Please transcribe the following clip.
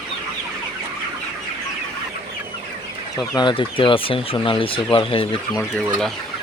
তো আপনারা দেখতে পাচ্ছেন সোনালি সুপার হাইব্রিড মুরগিগুলা।